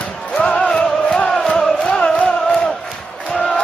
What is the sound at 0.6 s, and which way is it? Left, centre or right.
Music, left.